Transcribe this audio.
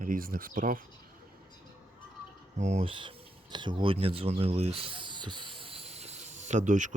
Різних справ. Ось. Сьогодні дзвонили з садочку.